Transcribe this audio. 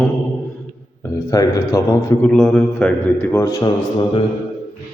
Fərqli tavan fiqurları, fərqli divar kağızları.